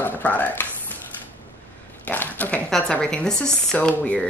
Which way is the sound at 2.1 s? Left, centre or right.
Left.